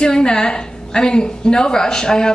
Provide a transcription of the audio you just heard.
Doing that, I mean, no rush. I have